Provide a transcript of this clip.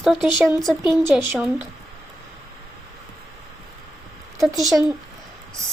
100 050. 100 tysięcy.